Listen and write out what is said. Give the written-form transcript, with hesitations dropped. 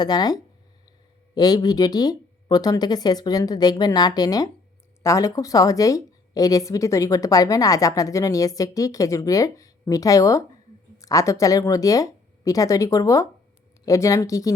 জানাই। এই ভিডিওটি প্রথম থেকে শেষ পর্যন্ত দেখবেন না টেনে, তাহলে খুব সহজেই এই রেসিপিটি তৈরি করতে পারবেন। আজ আপনাদের জন্য নিয়ে এসেছি একটি খেজুর গুড়ের মিঠাই ও আতপ চালের গুঁড়ো দিয়ে পিঠা তৈরি করব। এর জন্য আমি কী কী